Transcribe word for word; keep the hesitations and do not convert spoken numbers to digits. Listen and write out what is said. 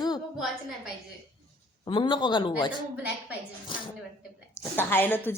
मग वॉच नाही पाहिजे. मग नको घालू वॉच. मग ब्लॅक पाहिजे, चांगले वाटते ब्लॅक. आता आहे ना तुझी.